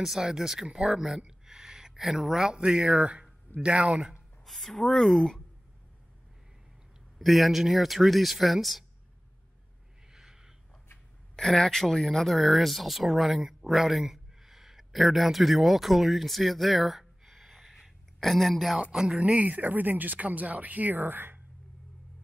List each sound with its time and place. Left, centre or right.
0.0 s speech: centre
4.5 s speech: centre
7.2 s speech: centre
10.1 s a sound: centre
11.3 s speech: centre
18.9 s speech: centre
19.3 s speech: right